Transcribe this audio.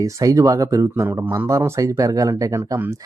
Size బాగా పెరుగుతుంది అనమాట. మందారం సైజు పెరగాలంటే కనుక.